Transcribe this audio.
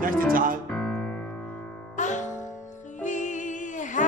Gleich die Zahl. Ach, wie